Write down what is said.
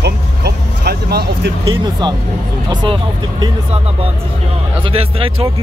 Kommt halt immer auf den Penis an. So, kommt immer auf den Penis an, aber an sich ja. Also der ist 3 Token.